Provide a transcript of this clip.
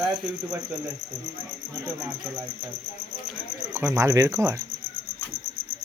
YouTuber চলে এসছে, মুখে মারতে লাগছে। কর, মাল বের কর।